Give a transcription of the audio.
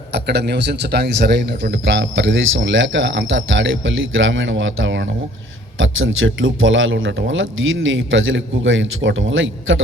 అక్కడ నివసించడానికి సరైనటువంటి ప్రదేశం లేక అంతా తాడేపల్లి గ్రామీణ వాతావరణము, పచ్చని చెట్లు, పొలాలు ఉండటం వల్ల దీన్ని ప్రజలు ఎక్కువగా ఎంచుకోవటం వల్ల ఇక్కడ.